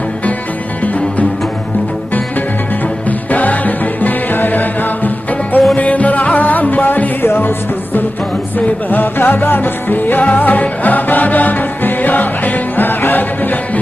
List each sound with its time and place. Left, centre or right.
3.1 s music: left